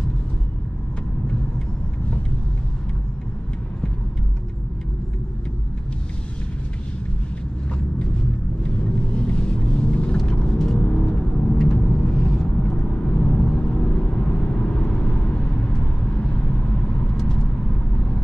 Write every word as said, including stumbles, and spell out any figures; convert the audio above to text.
(no speech)